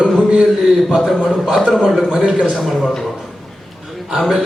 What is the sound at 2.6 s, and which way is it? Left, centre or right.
Speech, centre.